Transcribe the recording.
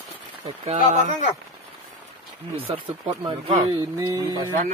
Eka, user support Magi ini.